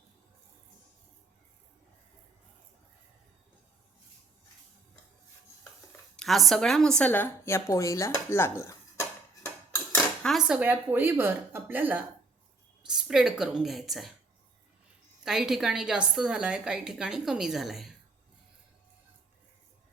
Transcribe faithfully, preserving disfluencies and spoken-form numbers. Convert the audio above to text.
हा सगळा मसाला या पोळीला लागला. हा सगळ्या पोळीभर आपल्याला स्प्रेड करून घ्यायचा आहे. काही ठिकाणी जास्त झाला आहे, काही ठिकाणी कमी झाला आहे.